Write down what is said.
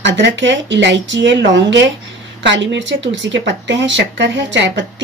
अदरक है, इलायची है, लौंग है, काली मिर्च है, तुलसी के पत्ते हैं, शक्कर है, चाय पत्ती।